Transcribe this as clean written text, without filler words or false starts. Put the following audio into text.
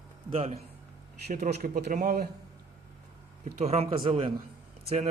Далі. Ще трошки потримали. Піктограмка зелена. Це